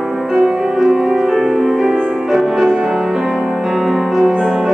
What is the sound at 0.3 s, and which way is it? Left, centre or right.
Music, centre.